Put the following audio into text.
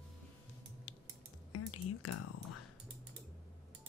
Where do you go?